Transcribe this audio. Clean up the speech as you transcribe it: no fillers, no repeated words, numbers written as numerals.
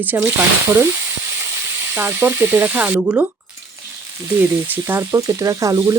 দিয়েছি আমি পাঁচফোড়ন। তারপর কেটে রাখা আলুগুলো দিয়ে দিয়েছি। তারপর কেটে রাখা আলুগুলো।